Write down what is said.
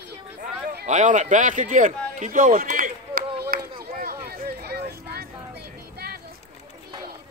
Eye on it. Back again. Keep going.